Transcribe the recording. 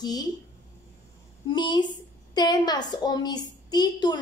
Aquí mis temas o mis títulos.